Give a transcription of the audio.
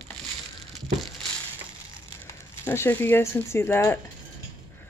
Not sure if you guys can see that.